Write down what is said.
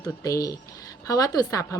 Te. Bhavatu sabba